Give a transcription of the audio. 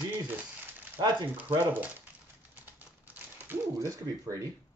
Jesus. That's incredible. Ooh, this could be pretty.